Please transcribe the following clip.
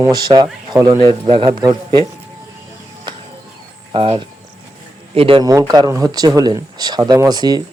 সমস্যা, ফলনের ব্যাঘাত ঘটবে। আর এটার মূল কারণ হলেন সাদামাছি।